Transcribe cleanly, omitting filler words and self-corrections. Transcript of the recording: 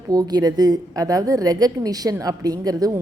போகிறது. அதாவது ரெகக்னிஷன் அப்படிங்கிறது.